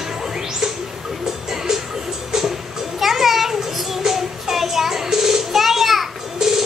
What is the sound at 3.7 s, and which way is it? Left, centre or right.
Child singing, centre.